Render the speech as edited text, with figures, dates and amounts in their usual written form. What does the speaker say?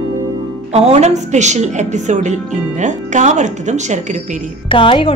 Onam special എപ്പിസോഡിൽ ഇന്ന് കാവറുത്തതും ശർക്കരപ്പേരിയും. കായ.